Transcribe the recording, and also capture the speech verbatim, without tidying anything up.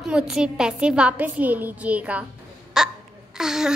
मुझसे पैसे वापस ले लीजिएगा।